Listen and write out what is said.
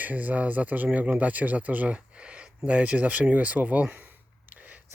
Za to, że mnie oglądacie, za to, że dajecie zawsze miłe słowo.